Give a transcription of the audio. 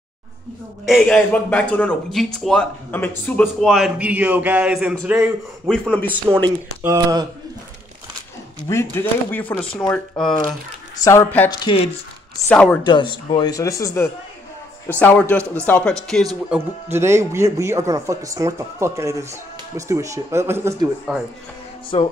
Hey guys, welcome back to another Yeet Squad, I mean Suba Squad video, guys, and today we're gonna be snorting, today we're gonna snort, Sour Patch Kids Sour Dust, boys. So this is the sour dust of the Sour Patch Kids. Today we are gonna fucking snort the fuck out of this. Let's do it, shit. Let's do it. All right. So.